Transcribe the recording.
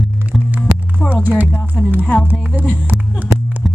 Poor old Gerry Goffin and Hal David.